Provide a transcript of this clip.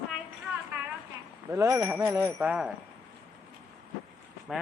ไปเลยไปหาแม่เลยไป